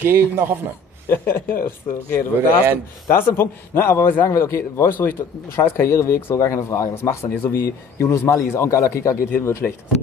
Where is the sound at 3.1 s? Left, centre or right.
Left.